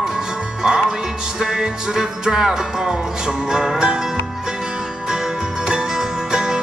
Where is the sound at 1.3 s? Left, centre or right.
Centre.